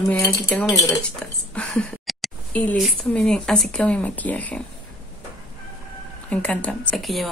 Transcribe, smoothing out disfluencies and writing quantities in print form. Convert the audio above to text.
Miren, aquí tengo mis brochitas. Y listo, miren, así quedó mi maquillaje. Me encanta. Aquí llevo.